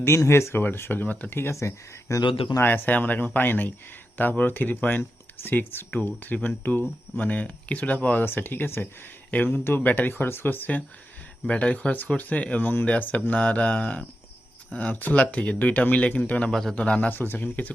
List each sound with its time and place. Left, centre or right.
0.0 s speech: left
2.6 s speech: left
16.5 s speech: centre
16.7 s speech: centre